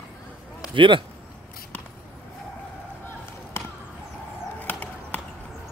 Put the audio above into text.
Vira.